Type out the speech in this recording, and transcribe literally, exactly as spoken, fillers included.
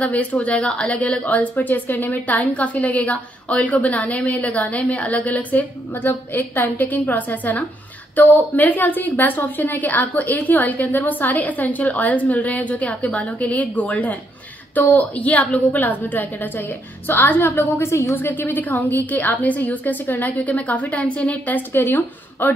Waste हो जाएगा। अलग अलग ऑयल्स परचेज करने में टाइम काफी लगेगा, ऑयल को बनाने में, लगाने में, अलग अलग से, मतलब एक time taking process है ना। तो मेरे ख्याल से एक बेस्ट ऑप्शन है कि आपको एक ही ऑयल के अंदर वो सारे एसेंशियल ऑयल्स मिल रहे हैं जो कि आपके बालों के लिए गोल्ड है। तो ये आप लोगों को लाजमी ट्राई करना चाहिए। सो, आज मैं आप लोगों को इसे यूज करके भी दिखाऊंगी कि आपने इसे यूज कैसे करना है, क्योंकि मैं काफी टाइम से इन्हें टेस्ट कर रही हूँ और।